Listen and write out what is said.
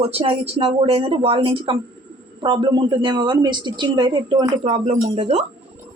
వచ్చినా ఇచ్చినా కూడా ఏంటంటే వాళ్ళ నుంచి ప్రాబ్లం ఉంటుందేమో కానీ మీ స్టిచ్చింగ్లో అయితే ఎటువంటి ప్రాబ్లం ఉండదు.